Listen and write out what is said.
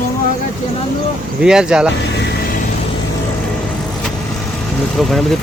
VR Jhala. મિત્રો, ઘણી બધી.